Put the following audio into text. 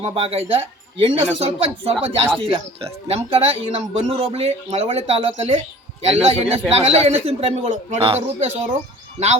ಭಾಗ ಇದೆ. ಹೆಣ್ಣು ಸ್ವಲ್ಪ ಸ್ವಲ್ಪ ಜಾಸ್ತಿ ಇದೆ ನಮ್ಮ ಕಡೆ. ಈಗ ನಮ್ಮ ಬನ್ನೂರು ಹೋಬಳಿ, ಮಳವಳ್ಳಿ ತಾಲೂಕಲ್ಲಿ ಎಲ್ಲ ಹೆಣ್ಣು, ನಾವೆಲ್ಲ ಹೆಣ್ಣು ಪ್ರೇಮಿಗಳು. ನೋಡಿ, ಈಗ ರೂಪೇಶ್ ಅವರು ನಾವು.